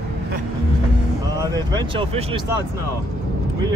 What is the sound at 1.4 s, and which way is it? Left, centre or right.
Speech, centre.